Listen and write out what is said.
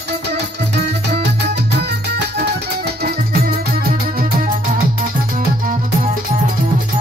(no speech)